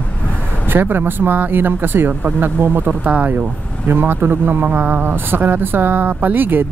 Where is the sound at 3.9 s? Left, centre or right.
Right.